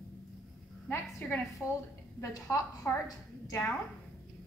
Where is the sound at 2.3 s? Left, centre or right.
Left.